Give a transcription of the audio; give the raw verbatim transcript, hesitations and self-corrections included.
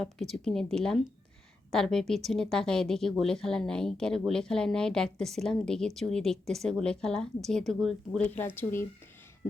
সব কিছু কিনে দিলাম। তারপরে পিছনে তাকায় দেখি গোলে খেলা নাই। কেন গোলে খেলা নাই ডাকতেছিলাম, দেখি চুড়ি দেখতেছে গোলে খেলা। যেহেতু গোলে খেলা চুড়ি।